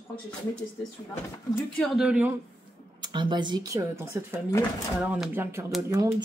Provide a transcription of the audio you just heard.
Je crois que j'ai jamais testé celui-là. Du cœur de lion, un basique dans cette famille. Alors on aime bien le cœur de lion.